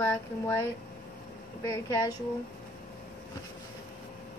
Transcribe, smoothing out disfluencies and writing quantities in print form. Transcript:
Black and white, very casual.